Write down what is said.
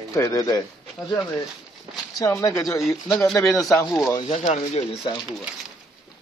对对对，那这样子，像那个就那边的三户哦，你现在看那边就已经三户了。